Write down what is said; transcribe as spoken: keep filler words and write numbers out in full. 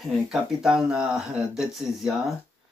Kapitalna decyzja.